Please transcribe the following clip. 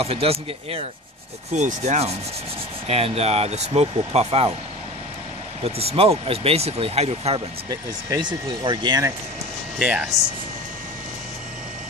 If it doesn't get air, it cools down and the smoke will puff out. But the smoke is basically hydrocarbons. It's basically organic gas.